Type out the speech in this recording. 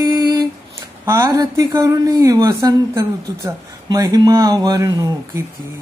आरती करुणी वसंत ऋतूचा महिमा वर्णू किती.